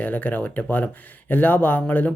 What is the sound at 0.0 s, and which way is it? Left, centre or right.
Speech, left.